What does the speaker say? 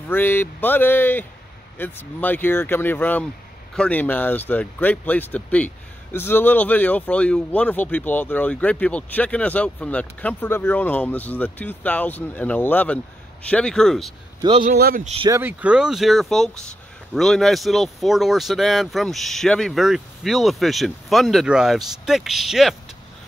Everybody, it's Mike here coming to you from Courtenay Mazda, great place to be. This is a little video for all you wonderful people out there, all you great people checking us out from the comfort of your own home. This is the 2011 Chevy Cruze. 2011 Chevy Cruze here, folks. Really nice little four-door sedan from Chevy, very fuel efficient, fun to drive, stick shift.